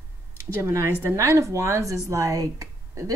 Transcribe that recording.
Geminis, the Nine of Wands is like,